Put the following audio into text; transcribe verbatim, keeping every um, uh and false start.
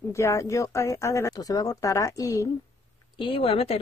Ya yo eh, adelanto, entonces voy a cortar ahí y voy a meter.